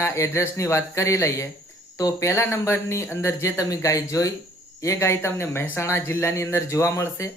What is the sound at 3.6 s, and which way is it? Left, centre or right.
Speech, left.